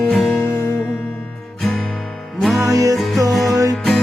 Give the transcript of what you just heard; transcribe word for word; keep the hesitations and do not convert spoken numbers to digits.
Має той.